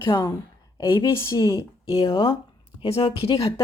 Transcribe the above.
ABC예요. 그래서 길이 같다.